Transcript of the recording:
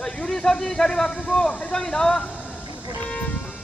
자, 유리 서진이 자리 바꾸고 혜성이 나와.